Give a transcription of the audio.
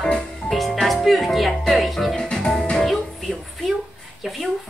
Pistetään pyyhkiä töihin. Fiu, fiu, fiu ja fiu.